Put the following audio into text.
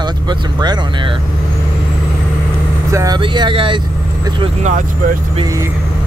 Let's put some bread on there. So, but yeah, guys, this was not supposed to be.